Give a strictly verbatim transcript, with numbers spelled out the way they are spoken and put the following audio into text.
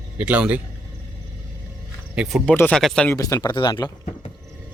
ఇట్లా ఉంది. మీకు ఫుట్ బోర్డ్తో సహా ఖచ్చితంగా చూపిస్తాను ప్రతి దాంట్లో.